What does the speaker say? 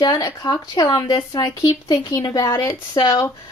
Done a cocktail on this and I keep thinking about it, so